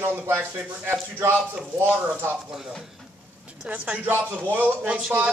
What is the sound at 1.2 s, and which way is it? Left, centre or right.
Speech, right.